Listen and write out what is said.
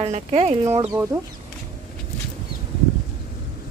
ಕಾರಣಕ್ಕೆ ಇಲ್ಲಿ ನೋಡ್ಬೋದು.